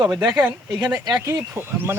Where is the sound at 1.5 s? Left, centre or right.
Right.